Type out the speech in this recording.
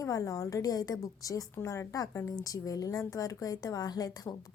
వాళ్ళు ఆల్రెడీ అయితే బుక్ చేసుకున్నారంట. అక్కడి నుంచి వెళ్ళినంత వరకు అయితే వాళ్ళైతే.